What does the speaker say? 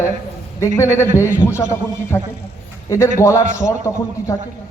দেখবেন এদের বেশভূষা তখন কি থাকে, এদের গলার স্বর তখন কি থাকে।